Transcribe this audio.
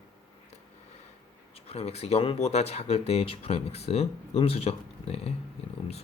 G prime x 0보다 작을 때의 g prime x 음수죠. 네, 얘는 음수.